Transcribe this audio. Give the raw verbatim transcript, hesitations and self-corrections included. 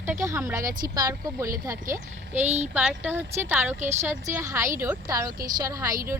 এটাকে হামড়াগাছি পার্কও বলে থাকে। এই পার্কটা হচ্ছে তারকেশ্বর যে high road, Tarakeswar high road.